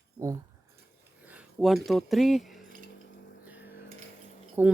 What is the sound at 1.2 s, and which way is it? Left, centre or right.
Speech, centre.